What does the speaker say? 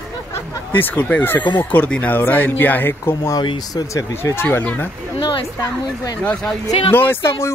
Disculpe, usted como coordinadora del viaje, ¿cómo ha visto el servicio de Chivaluna? No, está muy bueno. No está muy